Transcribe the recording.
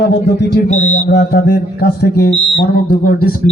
পিটির পরে আমরা তাদের কাছ থেকে মনোমুগ্ধকর ডিসপ্লে।